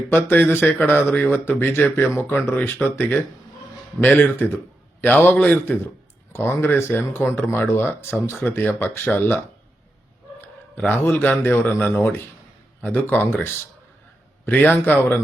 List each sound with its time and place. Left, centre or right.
0.1 s a man's voice: left
10.4 s a sound: left
11.2 s a man's voice: left